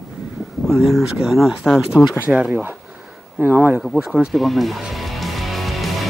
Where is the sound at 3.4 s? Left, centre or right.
Right.